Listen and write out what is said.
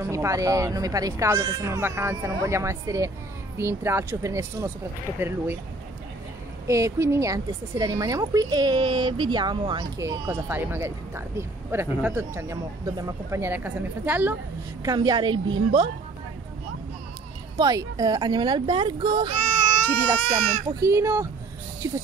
Non mi pare il caso, che siamo in vacanza, non vogliamo essere di intralcio per nessuno, soprattutto per lui. E quindi niente, stasera rimaniamo qui e vediamo anche cosa fare magari più tardi. Ora intanto ci andiamo, dobbiamo accompagnare a casa mio fratello, cambiare il bimbo, poi andiamo in albergo, ci rilassiamo un pochino, ci facciamo.